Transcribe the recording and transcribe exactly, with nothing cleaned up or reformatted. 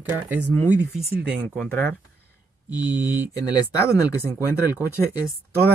Es muy difícil de encontrar y en el estado en el que se encuentra el coche es todavía